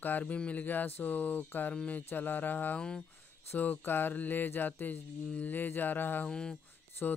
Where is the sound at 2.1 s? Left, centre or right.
Left.